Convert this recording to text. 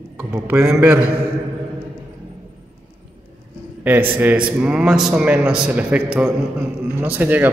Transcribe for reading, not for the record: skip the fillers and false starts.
Como pueden ver, ese es más o menos el efecto. No se llega a